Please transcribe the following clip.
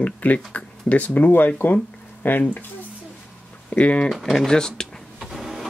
Click this blue icon and just.